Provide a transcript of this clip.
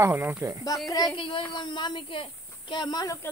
¿No? ¿Qué? Va a creer que yo digo a mami que más lo que.